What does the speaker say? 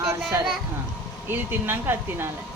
సరే, ఇది తిన్నాక అది తినాలి.